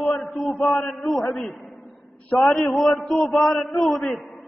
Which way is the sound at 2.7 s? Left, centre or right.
Centre.